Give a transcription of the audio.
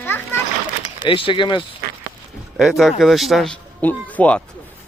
Eşek emez. Evet arkadaşlar. Fuat.